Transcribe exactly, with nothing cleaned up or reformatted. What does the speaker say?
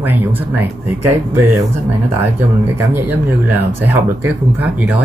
Quan về cuốn sách này thì cái bìa cuốn sách này nó tạo cho mình cái cảm giác giống như là sẽ học được cái phương pháp gì đó.